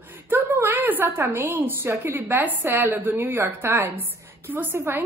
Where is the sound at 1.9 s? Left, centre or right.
Right.